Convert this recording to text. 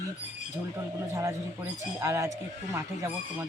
ঝুল টুলগুলো ঝাড়াঝুড়ি করেছি। আর আজকে একটু মাঠে যাব, তোমাদের।